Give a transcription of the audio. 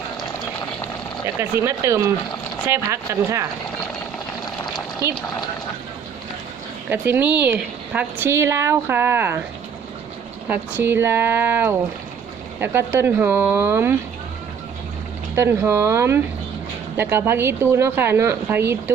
แล้วก็สิมาเติมใส่ผักกันค่ะ นี่ ก็สิมีผักชีลาวค่ะ ผักชีลาว แล้วก็ต้นหอม ต้นหอม แล้วก็ผักอีตูเนาะค่ะเนาะผักอีตู